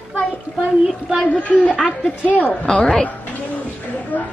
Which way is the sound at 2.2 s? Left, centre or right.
Left.